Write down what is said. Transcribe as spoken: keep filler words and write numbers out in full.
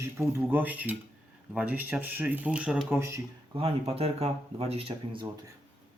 I pół długości, dwadzieścia trzy i pół szerokości. Kochani, paterka dwadzieścia pięć złotych.